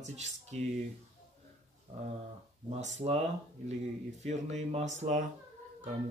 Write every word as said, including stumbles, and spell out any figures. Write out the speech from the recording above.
Ароматические масла или эфирные масла, кому.